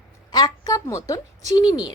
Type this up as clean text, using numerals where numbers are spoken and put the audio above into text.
1 cup মতন চিনি নিয়ে।